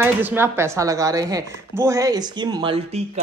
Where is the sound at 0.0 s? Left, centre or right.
Centre.